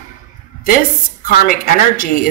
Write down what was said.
This karmic energy